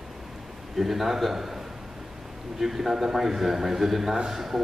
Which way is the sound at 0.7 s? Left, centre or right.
Centre.